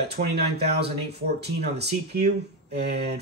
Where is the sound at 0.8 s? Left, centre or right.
Right.